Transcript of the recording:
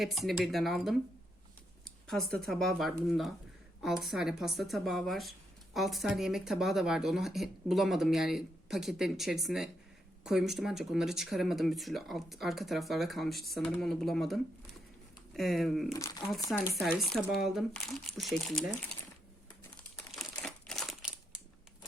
Hepsini birden aldım. Pasta tabağı var bunda. 6 tane pasta tabağı var. 6 tane yemek tabağı da vardı. Onu bulamadım yani, paketlerin içerisine koymuştum ancak onları çıkaramadım bir türlü. Arka taraflarda kalmıştı sanırım, onu bulamadım. 6 tane servis tabağı aldım. Bu şekilde.